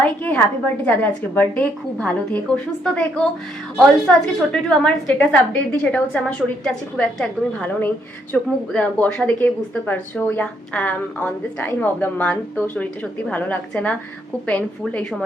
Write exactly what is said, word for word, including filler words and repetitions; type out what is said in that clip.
সবাইকে happy birthday যাদের আজকে বার্থডে, খুব ভালো থেকো, সুস্থ থেকো। অলসো আজকে ছোট্ট একটু আমার স্ট্যাটাস আপডেট দিই, সেটা হচ্ছে আমার শরীরটা আজকে খুব একটা একদমই ভালো নেই। চোখ মুখ আহ, বসা দেখে বুঝতে পারছো। Yeah, I am on this time of the month, তো শরীরটা সত্যি ভালো লাগছে না, খুব পেনফুল এই সময়।